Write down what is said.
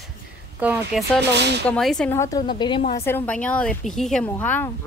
Como que solo un, como dicen nosotros, nos vinimos a hacer un bañado de pijije mojado.